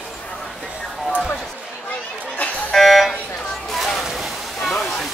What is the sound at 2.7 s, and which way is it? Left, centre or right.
Buzzer, centre.